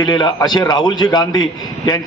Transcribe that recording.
दिलेला असे राहुलजी गांधी यांच्या.